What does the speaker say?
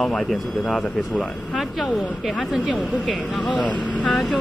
买点数给他才可以出来。他叫我给他证件，我不给，然后他就。